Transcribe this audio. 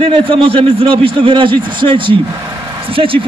Jedyne, co możemy zrobić, to wyrazić sprzeciw. Sprzeciw.